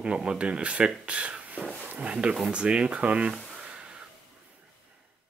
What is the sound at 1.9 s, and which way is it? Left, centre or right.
Speech, right.